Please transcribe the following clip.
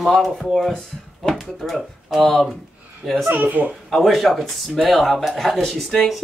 Model for us. Oh, good throw. Yeah, this is before. I wish you all could smell how bad. How does she stink?